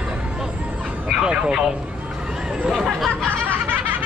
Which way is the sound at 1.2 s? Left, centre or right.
Right.